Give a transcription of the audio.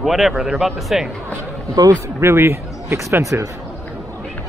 Whatever, they're about the same. Both really expensive.